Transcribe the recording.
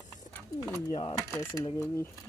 यार कैसे लगेगी।